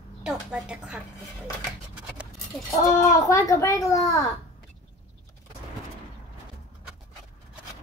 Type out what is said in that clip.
Don't let the cracker break. Oh, cracker break 了。